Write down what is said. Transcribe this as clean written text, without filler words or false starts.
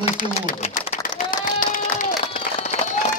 Сьогодні.